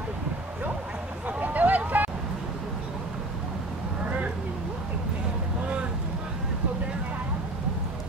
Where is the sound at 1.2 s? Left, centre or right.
Right.